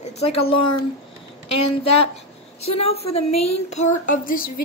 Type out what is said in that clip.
It's like alarm and that. So now for the main part of this video.